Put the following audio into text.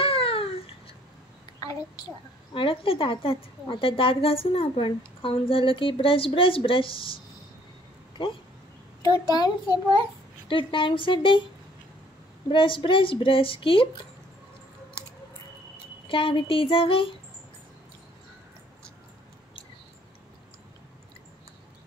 अडकलं दातात. आता दात घासू ना आपण. खाऊन झालं की brush brush brush. काय? Two times a brush. Two times a day. Brush brush brush, keep cavities away.